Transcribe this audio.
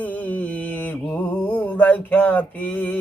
গুদাই খ্যাতি।